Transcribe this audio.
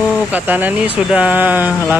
Katana ini sudah.